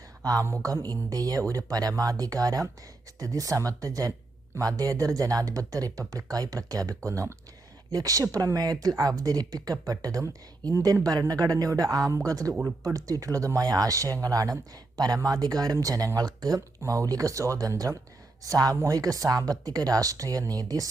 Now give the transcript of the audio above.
ആമുഖം ഇന്ത്യയെ ഒരു പരമാധികാര സ്ഥിതി സമത്വ മതേതര ജനാധിപത്യ റിപ്പബ്ലിക്കായി പ്രഖ്യാപിക്കുന്നു. ലക്ഷ്യപ്രമേയത്തിൽ അവതരിപ്പിക്കപ്പെട്ടതും ഇന്ത്യൻ ഭരണഘടനയുടെ ആമുഖത്തിൽ ഉൾപ്പെടുത്തിയിട്ടുള്ളതുമായ ആശയങ്ങളാണ് പരമാധികാരം ജനങ്ങൾക്ക്, മൗലിക സ്വാതന്ത്ര്യം, സാമൂഹിക സാമ്പത്തിക രാഷ്ട്രീയ നീതി.